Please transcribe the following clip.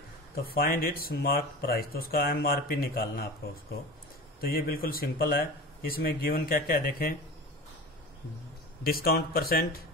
तो find its marked price, तो उसका MRP निकालना आपको उसको। तो ये बिल्कुल सिंपल है। इसमें गिवन क्या क्या है देखें, डिस्काउंट परसेंट।